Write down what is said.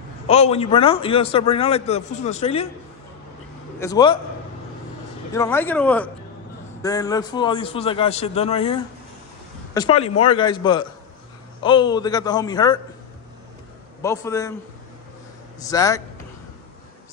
Oh, when you burn out, you gonna start burning out like the fools from Australia? It's what? You don't like it or what? Then look for all these fools that got shit done right here. There's probably more guys, but oh, they got the homie hurt. Both of them. Zach.